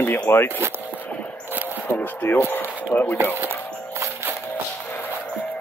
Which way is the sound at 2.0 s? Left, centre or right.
Left.